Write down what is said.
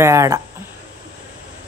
ಬೇಡ.